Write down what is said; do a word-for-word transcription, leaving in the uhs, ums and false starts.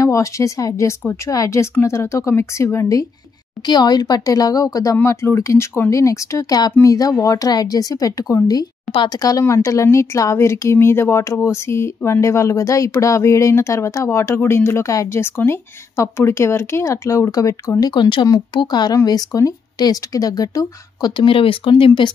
Wash చేసి add చేసుకోవచ్చు. Add చేసుకున్న తర్వాత ఒక మిక్స్ ఇవ్వండి. ఆయిల్ పట్టేలాగా ఒక దమ్ అట్లా ఉడికించుకోండి. నెక్స్ట్ క్యాప్ మీద వాటర్ యాడ్ చేసి పెట్టుకోండి. పాతకాలం వంటలన్నీ ఇట్లా ఆవిరికి మీద వాటర్ పోసి వండేవాళ్ళు కదా. ఇప్పుడు ఆ వేడైన తర్వాత ఆ వాటర్ కూడా ఇందులోకి యాడ్ చేసుకొని పప్పు ఉడికే వరకు అట్లా ఉడకబెట్టుకోండి. కొంచెం ఉప్పు కారం వేసుకొని టేస్ట్కి తగ్గట్టు కొత్తిమీర వేసుకొని దింపేసుకోండి.